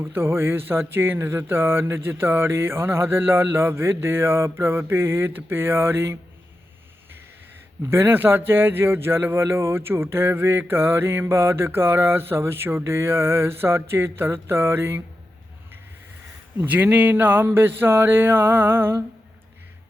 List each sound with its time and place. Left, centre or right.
0.0 s speech: right
7.9 s speech: right
16.6 s speech: right